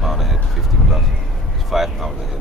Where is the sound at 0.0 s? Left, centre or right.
Centre.